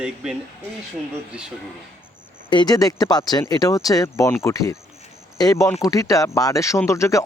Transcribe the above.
দেখবেন এই সুন্দর দৃশ্যগুলো। এই যে দেখতে পাচ্ছেন, এটা হচ্ছে বনকুঠির। এই বনকুঠিরটা বাড়ির সৌন্দর্যকে